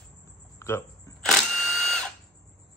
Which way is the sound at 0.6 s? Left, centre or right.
Centre.